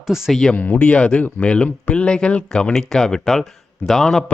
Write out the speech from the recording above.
செய்ய முடியாது. மேலும் பிள்ளைகள் கவனிக்காவிட்டால் தான.